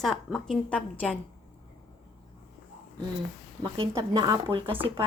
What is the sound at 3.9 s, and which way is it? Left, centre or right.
Speech, centre.